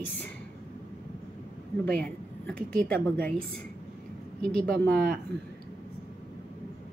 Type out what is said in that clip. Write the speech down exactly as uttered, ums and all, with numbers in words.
Ano ba yan? Nakikita ba, guys? Hindi ba ma...